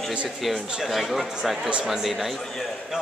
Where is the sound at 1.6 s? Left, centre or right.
Centre.